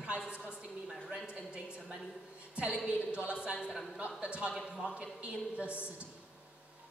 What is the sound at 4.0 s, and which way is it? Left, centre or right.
A man's voice, right.